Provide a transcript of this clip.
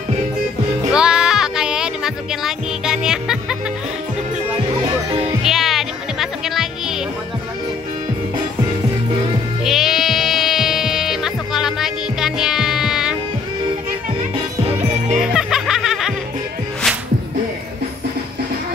Wah, kayaknya dimasukin lagi ikannya. Iya, dimasukin lagi. Yeay, masuk kolam lagi ikannya.